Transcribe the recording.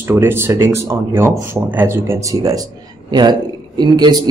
Storage settings on your phone, as you can see guys. Yeah, in case